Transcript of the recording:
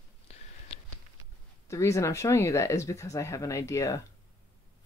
The reason I'm showing you that is because I have an idea.